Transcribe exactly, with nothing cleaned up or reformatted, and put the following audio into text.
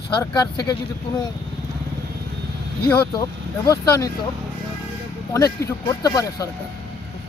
সরকার থেকে যদি কোনো ই হতো, ব্যবস্থা নিত, অনেক কিছু করতে পারে সরকার।